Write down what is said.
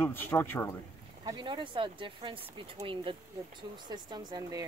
Structurally. Have you noticed a difference between the two systems and their